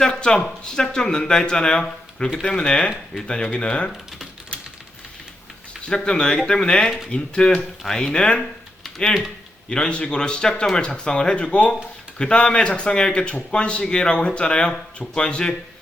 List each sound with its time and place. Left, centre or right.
0.0 s a sound: centre
0.6 s a man's voice: centre
5.8 s speech: centre
9.6 s a man's voice: centre